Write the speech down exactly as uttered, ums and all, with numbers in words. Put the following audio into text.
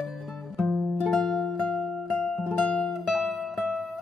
(no speech)